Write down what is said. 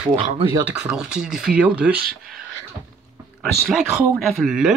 Voorgangers, die had ik vanochtend in de video, dus. Het lijkt gewoon even leuk.